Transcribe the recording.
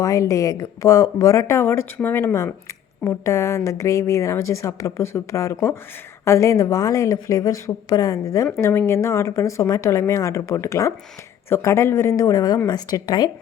Boiled egg பரோட்டாவோட சும்மாவே நம்ம முட்டை அந்த கிரேவி இதெல்லாம் வச்சு சாப்பிட்றப்போ சூப்பராக இருக்கும். அதில் இந்த வாழை இலை ஃப்ளேவர் சூப்பராக இருந்தது. நம்ம இங்கேருந்து ஆர்டர் பண்ண சொமேட்டோலையுமே ஆர்டர் போட்டுக்கலாம். ஸோ கடல் விருந்து உணவகம் மஸ்ட் ட்ரை.